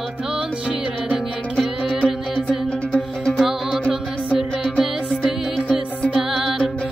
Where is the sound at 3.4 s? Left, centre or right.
Centre.